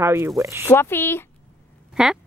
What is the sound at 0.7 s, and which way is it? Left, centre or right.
Speech, left.